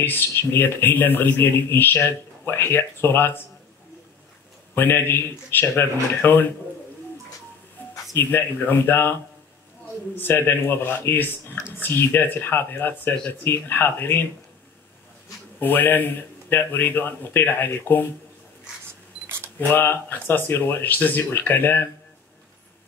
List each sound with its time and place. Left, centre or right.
0.0 s a man's voice: left
4.7 s speech: left
8.2 s speech: left
10.1 s speech: left
15.6 s a man's voice: left
19.7 s a man's voice: left